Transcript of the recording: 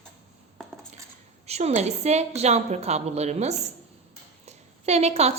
Şunlar ise jumper kablolarımız. FMK.